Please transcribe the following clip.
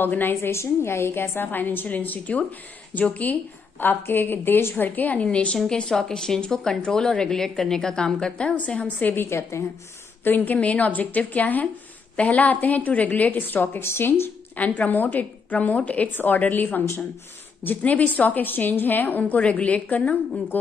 Organisation या एक ऐसा फाइनेंशियल इंस्टीट्यूट जो कि आपके देश भर के यानी नेशन के स्टॉक एक्सचेंज को कंट्रोल और रेगुलेट करने का काम करता है, उसे हम सेबी कहते हैं। तो इनके मेन ऑब्जेक्टिव क्या है? पहला आते हैं to regulate stock exchange and promote its orderly function. जितने भी स्टॉक एक्सचेंज हैं उनको रेगुलेट करना, उनको।